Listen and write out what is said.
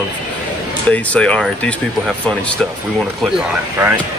They say, all right, these people have funny stuff. We want to click on it, right?